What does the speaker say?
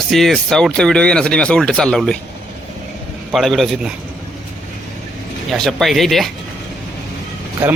C साऊथचा video घेण्यासाठी मी असं उलटं चालू लागलोय पाडा बिडायचीत ना. या अशा पायऱ्या इथे. कारण.